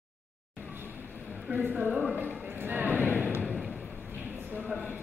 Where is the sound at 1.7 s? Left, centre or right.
Right.